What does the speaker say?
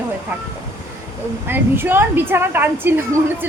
হয়ে থাকতো। তো মানে ভীষণ বিছানা টানছিল, মনে হচ্ছিল।